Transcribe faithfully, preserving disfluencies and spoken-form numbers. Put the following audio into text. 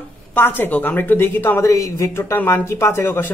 পাঁচ একক। আমরা একটু দেখি তো আমাদের এই ভেক্টরটার মান কি পাঁচ একক আসে।